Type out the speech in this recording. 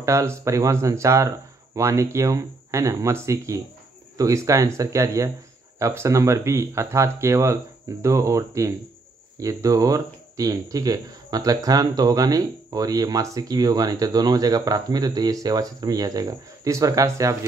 Hotels, परिवहन, संचार, वानिकी एवं है ना मत्स्यिकी। तो इसका आंसर क्या दिया, option number B, अर्थात केवल 2 और 3, ये 2 और 3, ठीक है। मतलब खनन तो होगा नहीं और ये मात्स्यिकी भी होगा नहीं, तो दोनों जगह प्राथमिक है, तो ये सेवा क्षेत्र में ही आ जाएगा। तो इस प्रकार से आप।